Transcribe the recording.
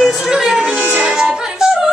Really, the rhythms are actually kind of short.